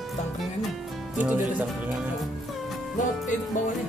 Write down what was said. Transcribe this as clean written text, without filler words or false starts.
Tangkringannya. Itu di atas. Tangkringannya. No, itu bawahnya.